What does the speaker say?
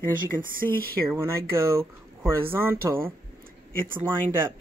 And as you can see here, when I go horizontal, it's lined up.